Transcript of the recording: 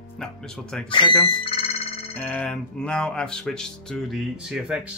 Now, this will take a second. And now I've switched to the CFX.